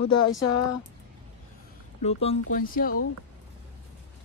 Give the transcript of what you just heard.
Da isa lupang kwan siya oh.